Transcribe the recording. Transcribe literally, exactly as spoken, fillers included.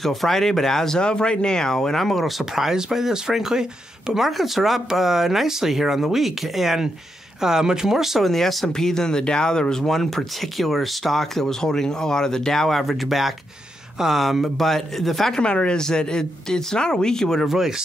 Go Friday, but as of right now, and I'm a little surprised by this, frankly, but markets are up uh, nicely here on the week, and uh, much more so in the S and P than the Dow. There was one particular stock that was holding a lot of the Dow average back. Um, but the fact of the matter is that it, it's not a week you would have really